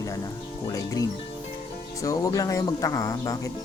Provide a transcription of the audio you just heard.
Na kulay green. So wag lang kayo magtaka bakit.